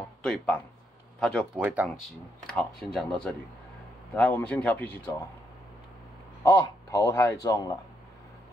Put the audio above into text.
对绑，它就不会宕机。好，先讲到这里。来，我们先调 pitch 轴。哦，头太重了。